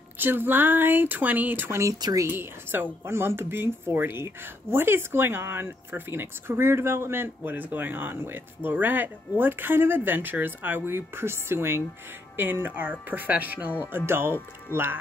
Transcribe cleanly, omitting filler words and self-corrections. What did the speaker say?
July 2023, so 1 month of being 40. What is going on for Phoenix Career Development? What is going on with Laurette? What kind of adventures are we pursuing in our professional adult lives?